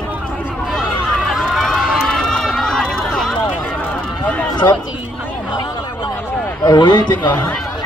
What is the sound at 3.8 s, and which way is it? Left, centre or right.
Run, left.